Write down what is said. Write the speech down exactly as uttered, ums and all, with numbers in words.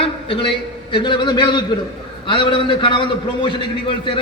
எங்களை எங்களை வந்து மேலே தூக்கி விடும். அதை விட வந்து கண வந்து ப்ரொமோஷனுக்கு நிகழ்வு செய்கிற.